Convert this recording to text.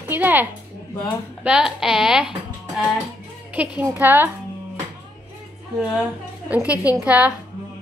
You there? B. B E. E. Kicking car. Yeah. And kicking car.